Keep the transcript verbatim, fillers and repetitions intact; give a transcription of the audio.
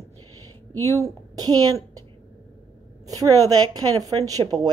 You can't throw that kind of friendship away.